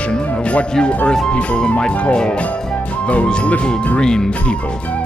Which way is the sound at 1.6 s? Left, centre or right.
Left.